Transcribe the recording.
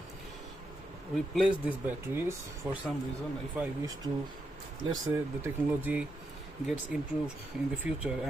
replace these batteries for some reason, if I wish to, let's say the technology gets improved in the future.